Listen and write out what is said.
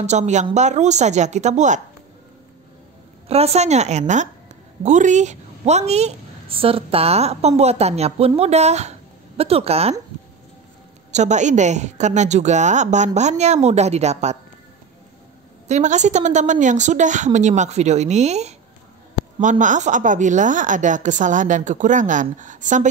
Oncom yang baru saja kita buat. Rasanya enak, gurih, wangi, serta pembuatannya pun mudah. Betul kan? Cobain deh, karena juga bahan-bahannya mudah didapat. Terima kasih teman-teman yang sudah menyimak video ini. Mohon maaf apabila ada kesalahan dan kekurangan. Sampai